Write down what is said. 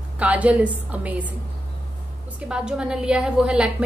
Kajal is amazing. उसके बाद जो मैंने लिया है वो है लैक्मे।